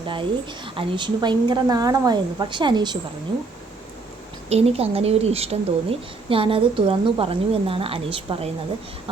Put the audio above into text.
ഉണ്ടായി. അനീഷിന് ഭയങ്കര നാണമായിരുന്നു. പക്ഷെ അനീഷ് പറഞ്ഞു, എനിക്കങ്ങനെ ഒരു ഇഷ്ടം തോന്നി, ഞാനത് തുറന്നു പറഞ്ഞു എന്നാണ് അനീഷ് പറയുന്നത്.